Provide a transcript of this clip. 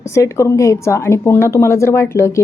set करून घ्यायचा आणि पुन्हा तुम्हाला जर वाटलं की